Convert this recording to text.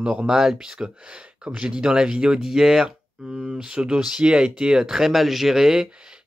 Normal, puisque, comme j'ai dit dans la vidéo d'hier, ce dossier a été très mal géré.